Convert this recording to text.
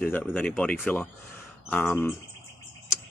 Do that with any body filler.